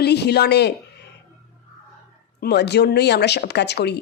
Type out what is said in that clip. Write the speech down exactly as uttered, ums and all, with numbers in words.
হিলনে জন্যই আমরা সব কাজ করি।